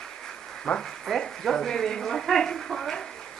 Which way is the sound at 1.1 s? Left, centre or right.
Centre.